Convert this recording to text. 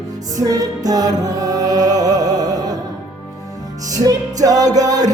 따라 십자가.